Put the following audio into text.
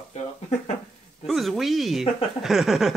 Up. Who's we?